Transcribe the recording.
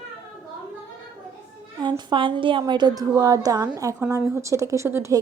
And finally আমার এটা ধোয়া ডান। এখন আমি হচ্ছে এটাকে শুধু ঢেকে।